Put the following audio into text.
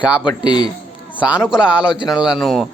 కాబట్టి సానుకూల ఆలోచనలను.